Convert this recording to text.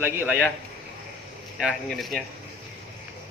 Lagi lah ya. Ya, ini unitnya.